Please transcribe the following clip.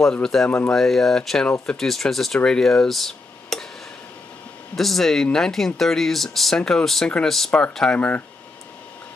Flooded with them on my channel, 50s Transistor Radios. This is a 1930s Senko synchronous spark timer.